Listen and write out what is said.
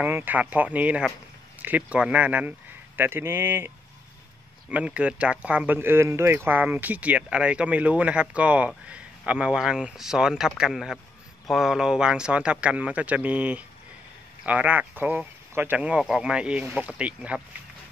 ทั้งถาดเพาะนี้นะครับ คลิปก่อนหน้านั้น แต่ทีนี้ มันเกิดจากความบังเอิญด้วยความขี้เกียจอะไรก็ไม่รู้นะครับ ก็เอามาวางซ้อนทับกันนะครับ พอเราวางซ้อนทับกันมันก็จะมี รากเขาก็จะงอกออกมาเองปกตินะครับ